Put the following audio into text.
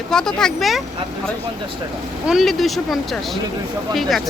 কত থাকবে? আর 250 টাকা। অনলি 250। Only 250। ঠিক আছে।